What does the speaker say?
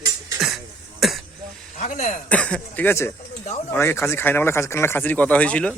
ঠিক আছে, অনেকে খাসি খায় না বলে খাসির কথা হয়েছিল।